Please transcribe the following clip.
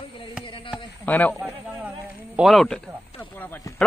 അങ്ങനെ all out.